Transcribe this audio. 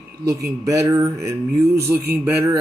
looking better and Muse looking better.